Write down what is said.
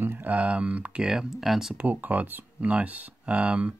Gear and support cards. Nice.